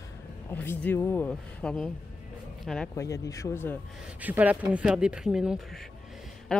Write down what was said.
En vidéo, enfin bon, voilà quoi, il y a des choses. Je suis pas là pour vous faire déprimer non plus. Alors,